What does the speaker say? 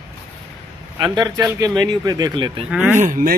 अंदर चल के मेन्यू पे देख लेते हैं।